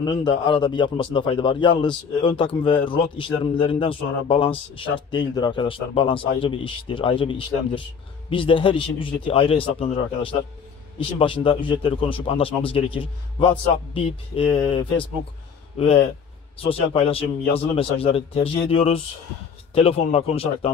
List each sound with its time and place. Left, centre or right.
0.0 s a man's voice: centre